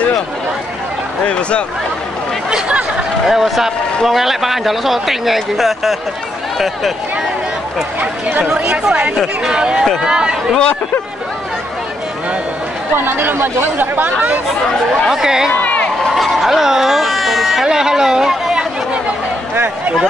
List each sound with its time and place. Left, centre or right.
1.2 s speech: left
3.3 s speech: centre
8.0 s speech: right
8.6 s speech: centre
12.9 s speech: right
15.0 s speech: centre
15.6 s a sound: left
16.0 s baby cry: centre
17.6 s chatter: centre